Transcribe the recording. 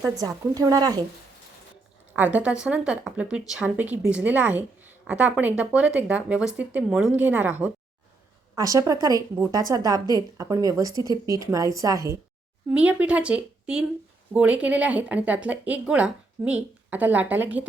तास झाकून ठेवणार आहे. अर्धा तासानंतर आपलं पीठ छानपैकी भिजलेलं आहे. आता आपण परत एकदा व्यवस्थित ते मळून घेणार आहोत. अशा प्रकारे बोटाचा दाब देत आपण व्यवस्थित हे पीठ मळायचं आहे. मी या पिठाचे 3 गोळे केलेले आहेत आणि त्यातला एक गोळा मी आता लाटायला घेत.